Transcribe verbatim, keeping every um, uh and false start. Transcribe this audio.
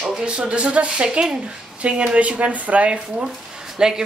Okay, so this is the second thing in which you can fry food. Like if